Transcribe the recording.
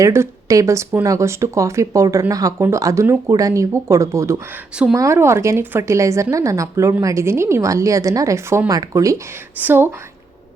2 table spoon ಆಗೋಷ್ಟು coffee ಪೌಡ್ರನ್ನ ಹಾಕ್ಕೊಂಡು ಅದನ್ನು ಕೂಡ ನೀವು ಕೊಡ್ಬೋದು. ಸುಮಾರು ಆರ್ಗ್ಯಾನಿಕ್ ಫರ್ಟಿಲೈಸರ್ನ ನಾನು ಅಪ್ಲೋಡ್ ಮಾಡಿದ್ದೀನಿ, ನೀವು ಅಲ್ಲಿ ಅದನ್ನು ರೆಫರ್ ಮಾಡ್ಕೊಳ್ಳಿ. ಸೊ.